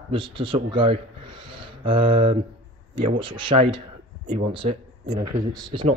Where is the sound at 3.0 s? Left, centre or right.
Centre.